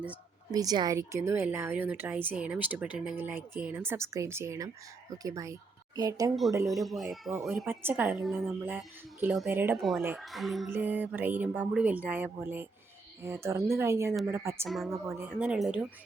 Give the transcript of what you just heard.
വിചാരിക്കുന്നു. എല്ലാവരും ഒന്ന് ട്രൈ ചെയ്യണം. ഇഷ്ടപ്പെട്ടിട്ടുണ്ടെങ്കിൽ ലൈക്ക് ചെയ്യണം, സബ്സ്ക്രൈബ് ചെയ്യണം. Okay, bye. ഏട്ടൻ കൂടല്ലൂർ പോയപ്പോൾ ഒരു പച്ച കളറുള്ള നമ്മളെ കിലോ പേരയുടെ പോലെ, അല്ലെങ്കിൽ പറയുക ഇരുമ്പാമ്പുളി വലുതായ പോലെ, തുറന്നു കഴിഞ്ഞാൽ നമ്മുടെ പച്ചമാങ്ങ പോലെ അങ്ങനെയുള്ളൊരു.